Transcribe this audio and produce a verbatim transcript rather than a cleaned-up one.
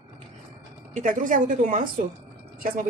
Итак, друзья, вот эту массу сейчас мы